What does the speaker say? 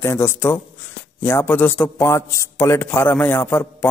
हैं दोस्तों। यहाँ पर दोस्तों 5 प्लेटफार्म है यहाँ पर।